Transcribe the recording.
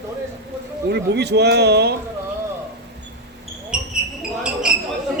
오늘 몸이 좋아요.